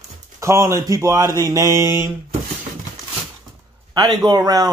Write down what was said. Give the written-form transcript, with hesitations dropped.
Calling people out of their name. I didn't go around.